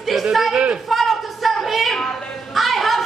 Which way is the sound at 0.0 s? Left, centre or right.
Centre.